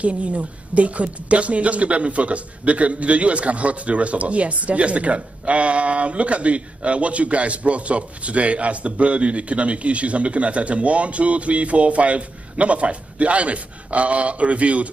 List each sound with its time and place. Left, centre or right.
0.0 s speech: right